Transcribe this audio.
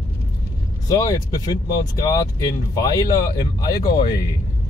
So, jetzt befinden wir uns gerade in Weiler im Allgäu.